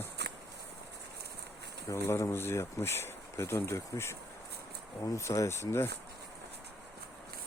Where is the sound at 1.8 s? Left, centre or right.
Left.